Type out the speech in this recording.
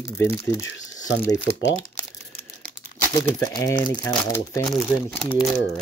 Vintage Sunday Football. Looking for any kind of Hall of Famers in here or